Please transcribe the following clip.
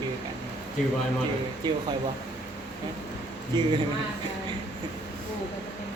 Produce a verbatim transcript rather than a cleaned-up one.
จื่อกัน จื่อไว้หมด จื่อจื่อคอยบ่ฮะจื่อ มากันปู่ก็จะเป็น